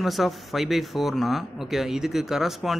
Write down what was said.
Inverse of 5 by 4னா, okay, இதுக்கு corresponding.